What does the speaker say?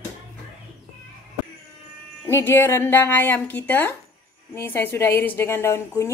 Ini dia rendang ayam kita. Ni saya sudah iris dengan daun kunyit.